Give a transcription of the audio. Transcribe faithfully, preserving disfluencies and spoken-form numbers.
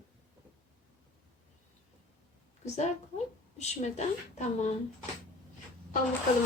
Güzel koy. Düşmeden. Tamam. Al bakalım.